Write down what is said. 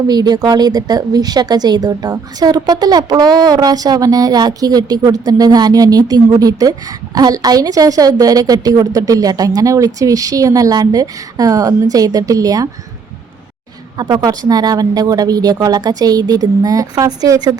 Video call ചെയ്തിട്ട് വിഷൊക്കെ ചെയ്തു കേട്ടോ. ചെറുപ്പത്തിൽ എപ്പോഴോ ഒരു പ്രാവശ്യം അവന് രാഖി കെട്ടി കൊടുത്തിട്ടുണ്ട്, ഞാനും അനിയത്തിയും കൂടിയിട്ട്. അതിന് ശേഷം ഇതുവരെ കെട്ടി കൊടുത്തിട്ടില്ല കേട്ടോ. ഇങ്ങനെ വിളിച്ച് വിഷ് ചെയ്യുന്നല്ലാണ്ട് ഒന്നും ചെയ്തിട്ടില്ല. അപ്പോൾ കുറച്ച് നേരം അവന്റെ കൂടെ വീഡിയോ കോളൊക്കെ ചെയ്തിരുന്ന് ബ്രേക്ക്ഫാസ്റ്റ് കഴിച്ചത്.